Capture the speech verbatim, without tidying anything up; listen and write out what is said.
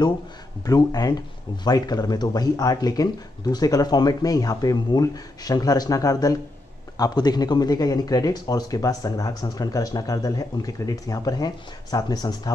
Blue and white colour में। तो वही आर्ट लेकिन दूसरे कलर फॉर्मेट में। यहाँ पे मूल श्रृंखला रचनाकार दल आपको देखने को मिलेगा यानी क्रेडिट्स, और उसके बाद संग्राहक संस्करण का रचनाकार दल है, उनके क्रेडिट्स यहाँ पर हैं। साथ में संस्था।